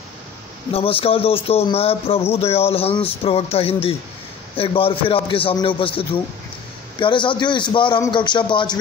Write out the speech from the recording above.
नमस्कार दोस्तों, मैं प्रभु दयाल हंस, प्रवक्ता हिंदी, एक बार फिर आपके सामने उपस्थित हूँ। प्यारे साथियों, इस बार हम कक्षा 5वीं।